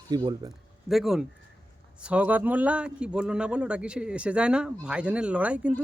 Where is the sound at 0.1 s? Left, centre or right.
Centre.